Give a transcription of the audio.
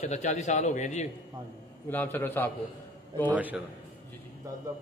40 साल हो गए हैं जी गुलाम सरवर साहब को। तो माशाअल्लाह। जी। दादा।